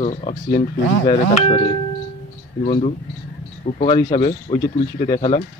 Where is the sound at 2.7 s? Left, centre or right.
Left.